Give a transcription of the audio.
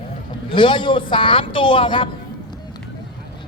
เหลืออยู่ 3 ตัวครับ